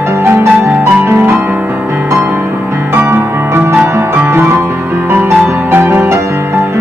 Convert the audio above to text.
(no speech)